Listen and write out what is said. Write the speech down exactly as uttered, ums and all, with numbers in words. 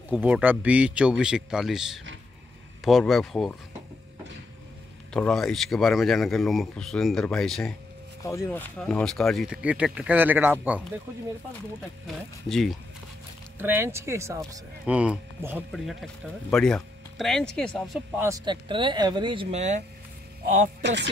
Kubota B चौबीस इकतालीस four by four. थोड़ा इसके बारे में जानकारी लूँ मैं पुष्पेंद्र भाई से। जी नमस्कार। नमस्कार जी। तो ये ट्रैक्टर कैसा लग रहा आपका? देखो जी, मेरे पास दो ट्रैक्टर है जी। ट्रेंच के हिसाब से हम्म बहुत बढ़िया ट्रैक्टर है। बढ़िया। ट्रेंच के हिसाब से पांच ट्रैक्टर है एवरेज में। आफ्टर।